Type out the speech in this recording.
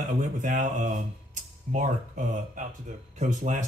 I went with Mark out to the coast last.